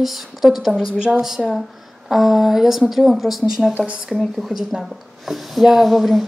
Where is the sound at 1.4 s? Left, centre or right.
Left.